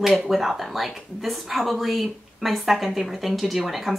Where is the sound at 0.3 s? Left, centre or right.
Centre.